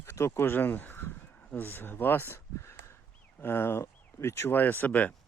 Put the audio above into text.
Хто кожен з вас відчуває себе.